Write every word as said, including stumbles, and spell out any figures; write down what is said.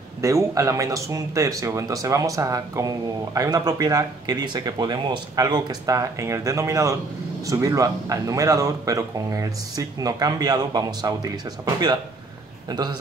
De u a la menos un tercio. Entonces vamos a, como hay una propiedad que dice que podemos algo que está en el denominador subirlo a, al numerador, pero con el signo cambiado, vamos a utilizar esa propiedad. Entonces